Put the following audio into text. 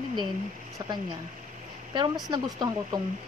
Din sa kanya. Pero mas nagustuhan ko tong